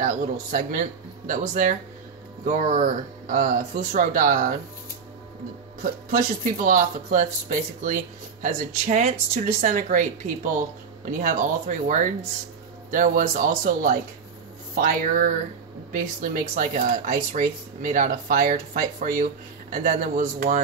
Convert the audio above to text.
That little segment that was there. Your Fus Ro Dah pushes people off of cliffs, basically. Has a chance to disintegrate people when you have all three words. There was also, like, fire, basically makes, like, a ice wraith made out of fire to fight for you. And then there was one.